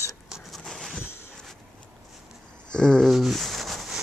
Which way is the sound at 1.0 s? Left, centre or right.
Left.